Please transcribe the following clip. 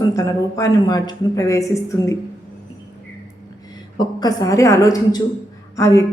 తన రూపాన్ని మార్చుకుని ప్రవేశిస్తుంది. ఒక్కసారి ఆలోచించు. ఆ వ్యక్తి.